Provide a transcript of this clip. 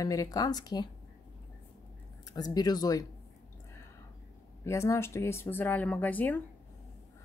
Американский с бирюзой. Я знаю, что есть в Израиле магазин.